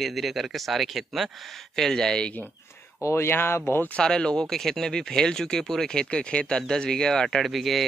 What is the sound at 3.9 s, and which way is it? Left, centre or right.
Speech, centre.